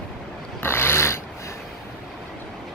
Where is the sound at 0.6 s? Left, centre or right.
Left.